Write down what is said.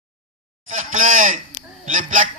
Fair play, les Black.